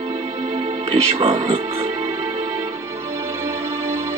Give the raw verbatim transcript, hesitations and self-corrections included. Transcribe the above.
Pişmanlık.